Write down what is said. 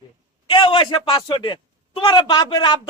এ হয়েছে 500 টাকা। তোমার বাপের আবদার।